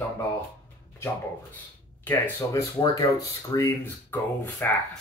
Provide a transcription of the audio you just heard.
Dumbbell jumpovers. Okay, so this workout screams go fast.